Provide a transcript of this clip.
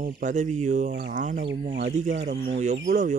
பதவியோ ஆணவமோ அதிகாரமோ எவ்வளோ.